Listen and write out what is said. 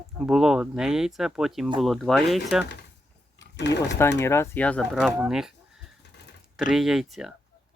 Було одне яйце, потім було два яйця. І останній раз я забрав у них три яйця.